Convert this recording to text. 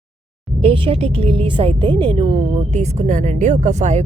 Asiatic lilies అయితే నేను తీసుకున్నానండి. ఒక 5.